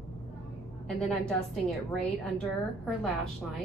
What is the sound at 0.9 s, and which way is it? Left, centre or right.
A woman's voice, centre.